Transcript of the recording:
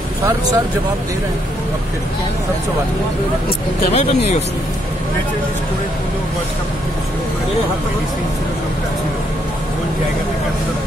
Sir जवाब दे रहे हैं, अब फिर सब सवाल। ক্যামেরাটা নিয়ে গেছে। ন্যাচারালি স্টোরে কোনো গজ কাপড় থেকে শুরু করে মেডিসিন ছিল, সবটা ছিল। কোন জায়গা থেকে এতটা?